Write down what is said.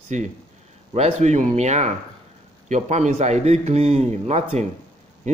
See, rice wey you mia your palm inside, e dey clean, nothing.